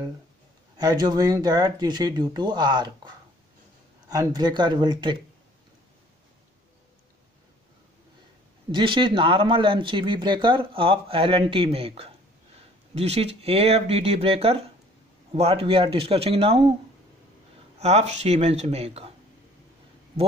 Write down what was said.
Assuming that this is due to arc and breaker will trip. This is normal MCB breaker of L&T make. This is AFDD breaker, what we are discussing now, of Siemens make.